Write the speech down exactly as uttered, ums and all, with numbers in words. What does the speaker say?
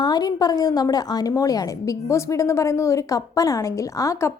ആര്യൻ പറഞ്ഞത് നമ്മുടെ അനുമോളെയാണ്. Big boss വീടെന്ന് പറയുന്നത് ഒരു കപ്പലാണെങ്കിൽ ആ കപ്പൽ.